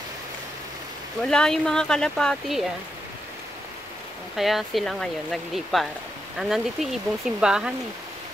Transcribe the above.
Wala yung mga kalapati ah. Kaya sila ngayon naglipa. Ah, nandito yung ibong simbahan eh.